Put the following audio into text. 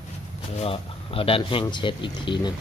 แล้วก็เอาด้านแห้งเช็ดอีกทีหนึ่ง